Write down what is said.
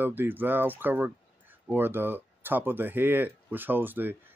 Of the valve cover or the top of the head, which holds the